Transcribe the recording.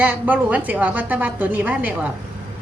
แต่บ่รู้มันสิออกบ่แต่ว่าตัวนี้บ่ทันได้ออก